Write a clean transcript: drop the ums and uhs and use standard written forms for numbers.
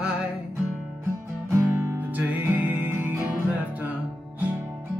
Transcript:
The day you left us.